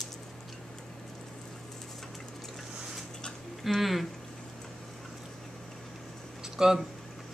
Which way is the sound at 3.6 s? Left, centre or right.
Centre.